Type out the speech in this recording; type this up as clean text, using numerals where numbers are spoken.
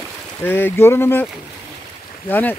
Görünümü yani.